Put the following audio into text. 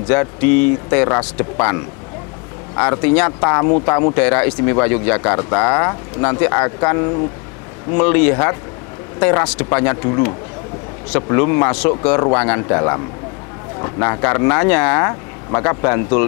Di teras depan. Artinya tamu-tamu Daerah Istimewa Yogyakarta nanti akan melihat teras depannya dulu sebelum masuk ke ruangan dalam. Nah, karenanya maka Bantul.